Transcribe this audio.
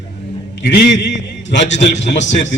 ಇಡೀ ರಾಜ್ಯದಲ್ಲಿ ಸಮಸ್ಯೆ.